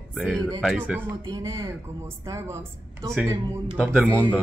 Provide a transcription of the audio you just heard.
Sí, de hecho, países. Como tiene como Starbucks, top del mundo. Top del mundo.